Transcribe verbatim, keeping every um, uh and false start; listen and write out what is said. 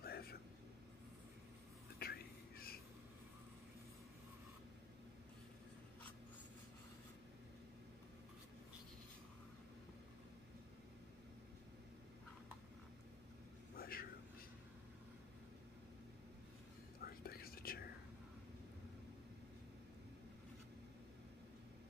Live in the trees. Mushrooms are as big as the chair.